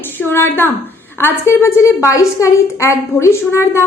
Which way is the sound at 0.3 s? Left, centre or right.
Left.